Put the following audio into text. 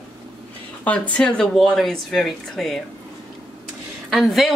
until the water is very clear. And then